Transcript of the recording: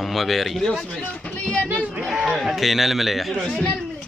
اللهم بارك. كاينه المليح.